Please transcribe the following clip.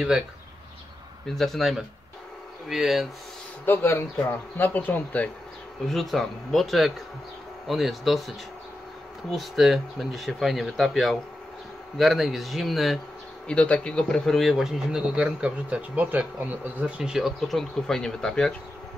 Więc zaczynajmy. Więc do garnka na początek wrzucam boczek. On jest dosyć tłusty, będzie się fajnie wytapiał. Garnek jest zimny i do takiego preferuję właśnie zimnego garnka wrzucać boczek. On zacznie się od początku fajnie wytapiać.